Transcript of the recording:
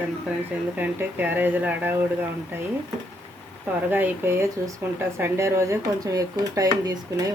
Friends, ఎందుకంటే క్యారేజీలు హడావుడిగా ఉంటాయి, త్వరగా అయిపోయే చూసుకుంటా. సండే రోజే కొంచెం ఎక్కువ టైం తీసుకునే.